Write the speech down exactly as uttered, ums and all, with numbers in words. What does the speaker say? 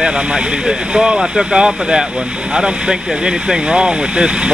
That I might do that. The coil I took off of that one. I don't think there's anything wrong with this.